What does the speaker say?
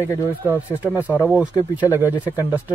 कि जो इसका सिस्टम है सारा वो उसके पीछे लगा है, जैसे कंडस्टर।